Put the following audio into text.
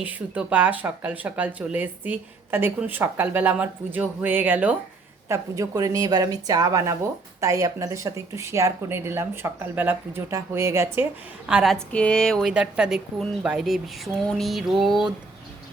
সুতপা, সকাল সকাল চলে এসেছি। তা দেখুন, সকালবেলা আমার পুজো হয়ে গেল। তা পুজো করে নিয়ে এবার আমি চা বানাবো, তাই আপনাদের সাথে একটু শেয়ার করে নিলাম। সকালবেলা পুজোটা হয়ে গেছে। আর আজকে ওয়েদারটা দেখুন, বাইরে ভীষণই রোদ।